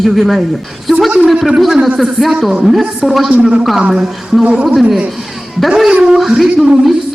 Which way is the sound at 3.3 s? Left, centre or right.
Right.